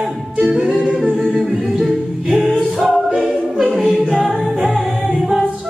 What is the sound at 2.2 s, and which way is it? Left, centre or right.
Music, right.